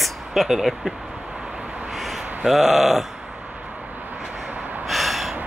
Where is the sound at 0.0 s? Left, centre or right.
Centre.